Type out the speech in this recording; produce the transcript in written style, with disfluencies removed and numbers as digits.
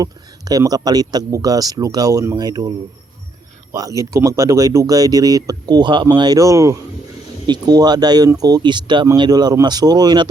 Kay makapalit tag bugas lugawon, mga idol. Wa gid ko magpadugay-dugay diri pagkuha, mga idol. Ikuha dayon ko isda, mga idol, aron masuroy na.